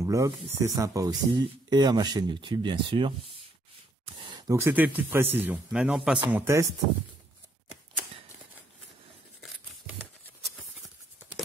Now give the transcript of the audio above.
Blog, c'est sympa aussi, et à ma chaîne YouTube bien sûr. Donc c'était une petite précision. Maintenant passons au test.